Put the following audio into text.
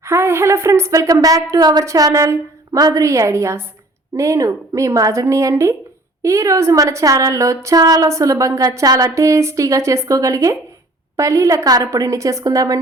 Hi hello friends, welcome back to our channel Madhuri ideas. నేను మీ మాధురిని అండి. ఈరోజు మన ఛానల్లో చాలా సులభంగా చాలా టేస్టీగా చేసుకోగలిగే పల్లీల కారపొడిని చేసుకుందామండి.